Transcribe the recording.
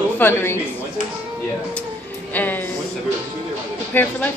Funraise. Yeah. And prepare for life.